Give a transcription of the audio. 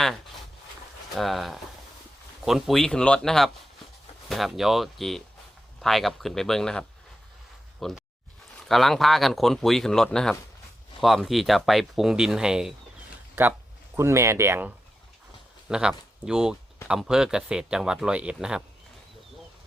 ขนปุ๋ยขึ้นรถนะครับ เดี๋ยวจี ทายกับขึ้นไปเบิ้งนะครับ ขน กำลังพากันขนปุ๋ยขึ้นรถนะครับ พร้อมที่จะไปปรุงดินให้ กับคุณแม่แดง นะครับ อยู่อำเภอเกษตรจังหวัดร้อยเอ็ดนะครับ